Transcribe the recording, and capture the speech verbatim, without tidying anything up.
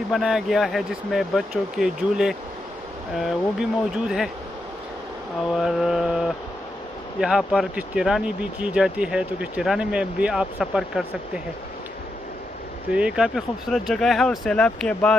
बनाया गया है जिसमें बच्चों के झूले वो भी मौजूद है और यहाँ पर किश्तीरानी भी की जाती है, तो किश्तीरानी में भी आप सफ़र कर सकते हैं। तो ये काफ़ी खूबसूरत जगह है और सैलाब के बाद।